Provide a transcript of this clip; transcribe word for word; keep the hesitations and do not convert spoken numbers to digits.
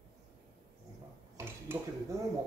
뭔가 이렇게 되든 뭐.